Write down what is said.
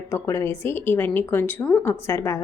కూడా వేసి ఇవన్నీ కొంచెం ఒకసారి బాగా.